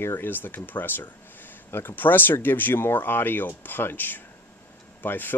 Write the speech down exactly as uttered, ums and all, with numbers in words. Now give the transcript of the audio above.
Here is the compressor. The compressor gives you more audio punch by